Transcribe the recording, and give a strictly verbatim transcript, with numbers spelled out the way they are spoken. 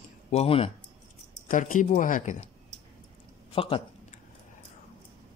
وهنا تركيبها هكذا فقط.